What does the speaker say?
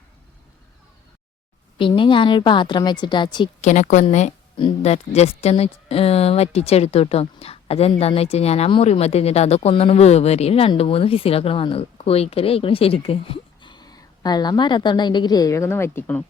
പിന്നെ ഞാനൊരു പാത്രം വെച്ചിട്ട് ആ ചിക്കനൊക്കെ ഒന്ന് ജസ്റ്റ് ഒന്ന് വറ്റിച്ചെടുത്തു കേട്ടോ. അതെന്താണെന്ന് വെച്ചാൽ ഞാൻ ആ മുറിമ തിന്നിട്ട് അതൊക്കെ ഒന്നാണ് വേവേറി 2-3 ഫിസിലൊക്കെ വന്നത്. കോഴിക്കറി ആയിക്കണം ശരിക്ക്. വെള്ളം വരാത്തോണ്ട് അതിന്റെ ഗ്രേവിയൊക്കെ ഒന്ന് വറ്റിക്കണം.